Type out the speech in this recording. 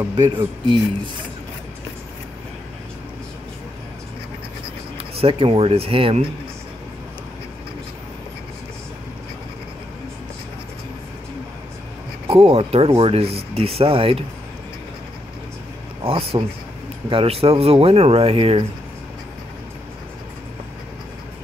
A bit of ease. Second word is him. Cool, our third word is decide. Awesome. Got ourselves a winner right here.